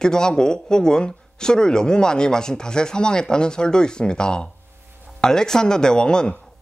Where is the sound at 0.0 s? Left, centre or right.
Centre.